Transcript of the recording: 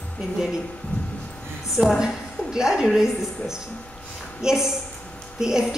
in Delhi. So I'm glad you raised this question. Yes, the